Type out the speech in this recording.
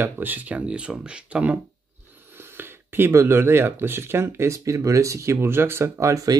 Yaklaşırken diye sormuş. Tamam. Pi bölü 4'e yaklaşırken S1 bölü S2'yi bulacaksak alfayı